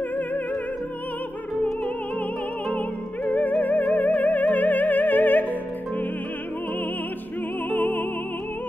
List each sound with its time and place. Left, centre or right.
3.3 s music: left
7.7 s music: left